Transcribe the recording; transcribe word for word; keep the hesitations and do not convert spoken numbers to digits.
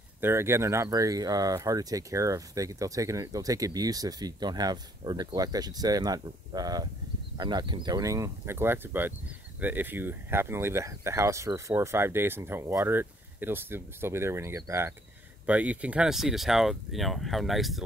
They're, again, they're not very uh, hard to take care of. They, they'll take an, they'll take abuse if you don't have, or neglect, I should say. I'm not uh, I'm not condoning neglect, but if you happen to leave the, the house for four or five days and don't water it, it'll still, still be there when you get back. But you can kind of see just how, you know, how nice the